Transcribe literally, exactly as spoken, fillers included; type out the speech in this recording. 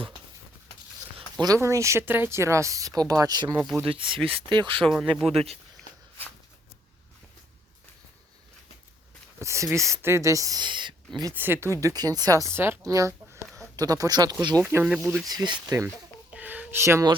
Можливо, вони ще третій раз побачимо, будуть цвісти, якщо вони будуть цвісти десь відцвітуть до кінця серпня, то на початку жовтня вони будуть цвісти. Ще може.